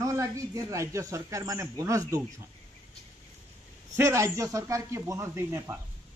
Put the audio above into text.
ଲାଗି ଯେନ୍ ରାଜ୍ୟ ସରକାର ମାନେ ବୋନସ୍ ଦଉଛନ୍, ସେ ରାଜ୍ୟ ସରକାର କିଏ ବୋନସ୍ ଦେଇ ନାଇଁ ପାର।